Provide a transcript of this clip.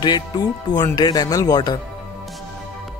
100 to 200 ml water.